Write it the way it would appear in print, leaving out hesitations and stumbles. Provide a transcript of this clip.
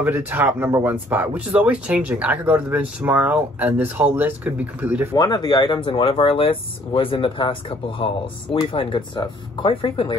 Coveted top #1 spot, which is always changing. I could go to the bins tomorrow and this whole list could be completely different. One of the items in one of our lists was in the past couple hauls. We find good stuff quite frequently.